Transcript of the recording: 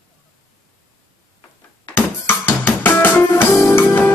(no speech)